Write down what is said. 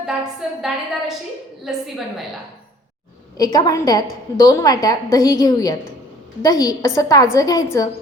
दाटसर दाणेदार अशी लस्सी बनवायला. एका भांड्यात 2 वाट्या दही घेऊयात. दही असं ताजं घ्यायचं.